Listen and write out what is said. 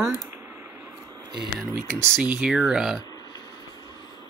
And we can see here.